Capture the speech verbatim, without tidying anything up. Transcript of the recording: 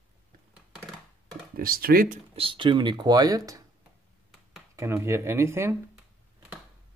The street, extremely quiet, cannot hear anything.